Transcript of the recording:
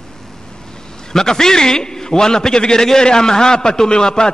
Makafiri wanapiga vigeregere, ama hapa tumewapata.